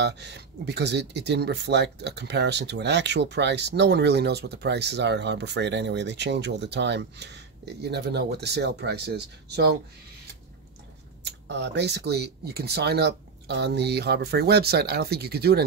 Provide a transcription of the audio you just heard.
because it didn't reflect a comparison to an actual price. No one really knows what the prices are at Harbor Freight anyway. They change all the time. You never know what the sale price is. So basically, you can sign up on the Harbor Freight website. I don't think you could do it.